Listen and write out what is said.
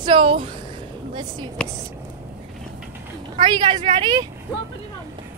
So let's do this. Are you guys ready? Put it on.